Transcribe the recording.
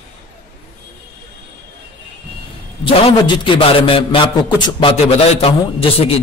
जामा मस्जिद के बारे में मैं आपको कुछ बातें बता देता हूं, जैसे कि।